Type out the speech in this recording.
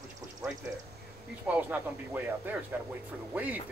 But you push it right there. Beach ball is not going to be way out there. It's got to wait for the wave.